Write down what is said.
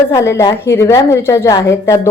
झालेल्या हिरव्या मिरच्या ज्या आहेत त्या.